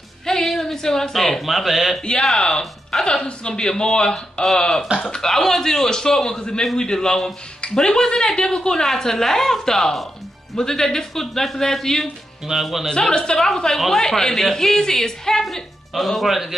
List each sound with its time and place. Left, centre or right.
0.3 s speech: centre
2.3 s a man's voice: centre
2.6 s music: centre
3.1 s a man's voice: left
12.4 s speech: centre
13.1 s a man's voice: centre
15.4 s speech: centre